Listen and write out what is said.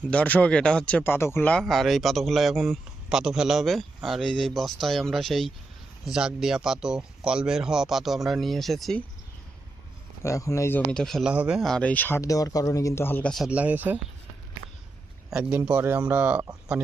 দর্শক, এটা হচ্ছে পাতখোলা, আর এই পাতখোলায় এখন পাতো ফেলা হবে। আর এই যে বস্তায় আমরা সেই জাগ দেওয়া পাতো, কল বের হওয়া পাতো আমরা নিয়ে এসেছি। তো এখন এই জমিতে ফেলা হবে। আর এই সার দেওয়ার কারণে কিন্তু হালকা সাদলা হয়েছে। একদিন পরে আমরা পানি।